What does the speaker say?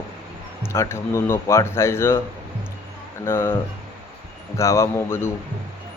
આઠમનો પાઠ થાય છે અને ગાવામાં બધું.